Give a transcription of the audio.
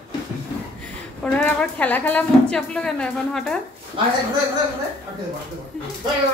ওনার আবার খেলা খেলা মুখ চাপলো কেন এখন হঠাৎ?